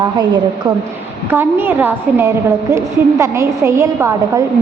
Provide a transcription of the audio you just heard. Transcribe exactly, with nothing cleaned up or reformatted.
இருக்கும். கன்னி ராசி நேயர்களுக்கு சிந்தனை செயல்பாடுகள்.